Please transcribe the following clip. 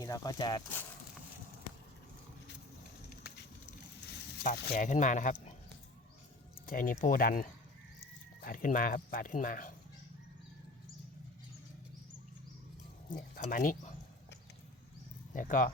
เราก็จะ ปาดแผลขึ้นมานะครับ ใช้นิ้วโป้ดัน ปาดขึ้นมาครับปาดขึ้นมา เนี่ยประมาณนี้ แล้วก็